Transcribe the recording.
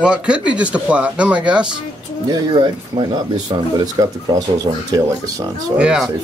Well, it could be just a platinum, I guess. Yeah, you're right. It might not be a sun, but it's got the crosshairs on the tail like a sun, so I would say